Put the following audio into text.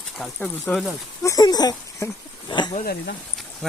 चालतं गुतवलं. बस झाली ना.